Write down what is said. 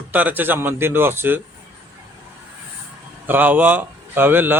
ചുട്ടരച്ച ചമ്മന്തി ഉണ്ട് കുറച്ച്, റവയല്ല,